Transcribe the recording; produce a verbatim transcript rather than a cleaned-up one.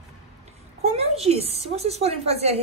Como eu disse, se vocês forem fazer a